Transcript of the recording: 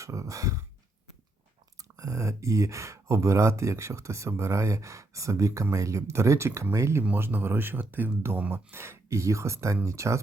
І обирати, якщо хтось обирає собі камелію. До речі, камелії можна вирощувати вдома. І їх останній час.